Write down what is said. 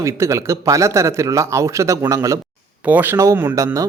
വിത്തുകൾക്ക് പലതരത്തിലുള്ള ഔഷധ ഗുണങ്ങളും പോഷണവുമുണ്ടെന്ന്.